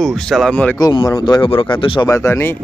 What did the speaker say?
Assalamualaikum warahmatullahi wabarakatuh Sobat Tani.